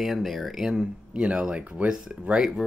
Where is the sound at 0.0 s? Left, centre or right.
Centre.